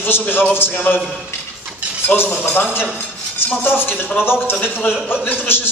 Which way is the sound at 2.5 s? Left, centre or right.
Left.